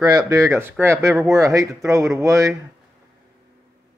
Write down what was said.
Scrap there, got scrap everywhere. I hate to throw it away.